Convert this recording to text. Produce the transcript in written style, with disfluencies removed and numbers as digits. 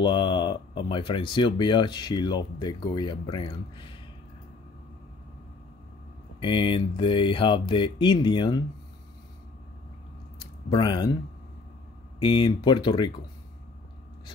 My friend Sylvia, she loved the Goya brand. And they have the Indian brand in Puerto Rico.